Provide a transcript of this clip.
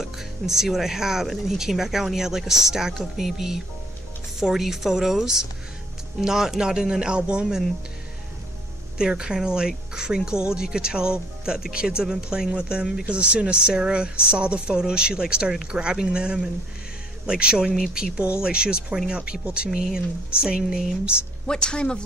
And see what I have. And then he came back out and he had like a stack of maybe 40 photos, not in an album, and they're kind of like crinkled. You could tell that the kids have been playing with them, because as soon as Sarah saw the photos, she like started grabbing them and like showing me people, like she was pointing out people to me and saying names. What time of